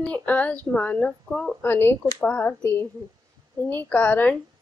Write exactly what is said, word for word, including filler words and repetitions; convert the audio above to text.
ने आज मानव को अनेक उपहार दिए हैं। इन्हीं कारण।